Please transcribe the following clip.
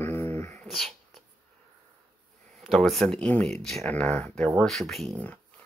So it's an image, and they're worshiping.